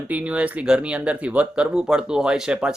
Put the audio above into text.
Continuously ઘરની અંદરથી work કરવું પડતું હોય છે. પાછા.